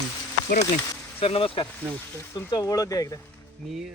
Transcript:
बरोबर नाही? सर नमस्कार. नमस्कार. तुमचं ओळख द्या एकदा. मी.